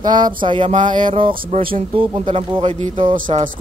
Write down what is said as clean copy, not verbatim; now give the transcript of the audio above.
Up sa Yamaha Aerox version 2, punta lang po kayo dito sa